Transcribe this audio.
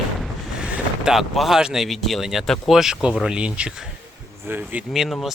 Так, багажне відділення також ковролінчик в відмінному.